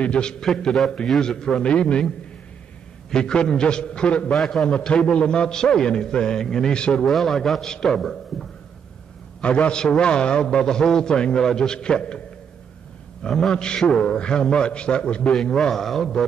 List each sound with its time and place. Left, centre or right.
0.0 s a man's voice: centre
4.3 s a man's voice: centre
7.1 s a man's voice: centre
7.6 s a man's voice: centre
9.4 s a man's voice: left
13.2 s a man's voice: centre